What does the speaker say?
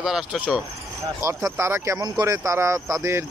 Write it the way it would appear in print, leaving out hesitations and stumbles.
1800। অর্থাৎ তারা কেমন করে তারা তাদের